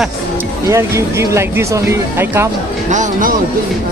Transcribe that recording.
Here give like this only. I come. Now.